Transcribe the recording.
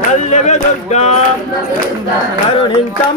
తల్లివి దుర్గా కరుణించ.